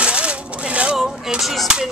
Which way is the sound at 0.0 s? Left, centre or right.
Right.